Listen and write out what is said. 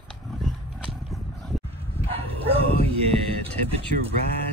Oh yeah, temperature rising.